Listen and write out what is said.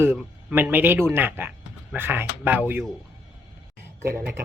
มันไม่ได้ดูหนักอะนะคะ เบาอยู่ เกิดอะไรกับ